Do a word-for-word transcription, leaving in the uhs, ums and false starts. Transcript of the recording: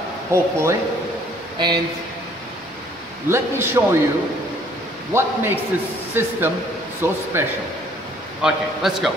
Hopefully. And let me show you what makes this system so special. Okay, let's go.